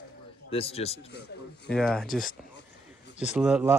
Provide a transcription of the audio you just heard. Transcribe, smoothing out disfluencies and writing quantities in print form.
This just... Yeah, just a